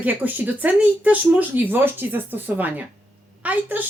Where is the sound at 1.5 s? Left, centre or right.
Right.